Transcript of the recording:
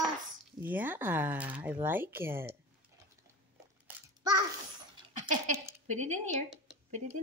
Yeah, I like it. Bus. Put it in here. Put it in.